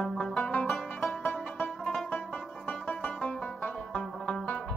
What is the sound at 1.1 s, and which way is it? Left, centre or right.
Music, left.